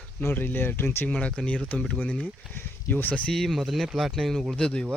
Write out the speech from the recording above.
ನೋಡ್ರಿ, ಇಲ್ಲಿ ಡ್ರಿಂಚಿಂಗ್ ಮಾಡಕ್ಕೆ ನೀರು ತುಂಬಿಟ್ಕೊಂಡಿನಿ. ಇವು ಸಸಿ ಮೊದಲನೇ ಪ್ಲಾಟ್ನಾಗ ಉಳ್ದಿದ್ದು ಇವ.